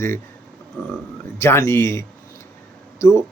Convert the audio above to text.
জানিয়ে। তো।